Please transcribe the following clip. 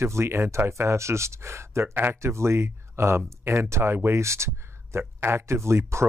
Actively anti-fascist. They're actively anti-waste. They're actively